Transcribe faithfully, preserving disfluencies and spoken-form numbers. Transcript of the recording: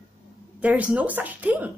There is no such thing.